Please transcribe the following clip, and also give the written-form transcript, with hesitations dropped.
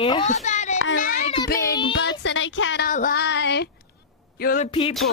I like big butts and I cannot lie. You're the people.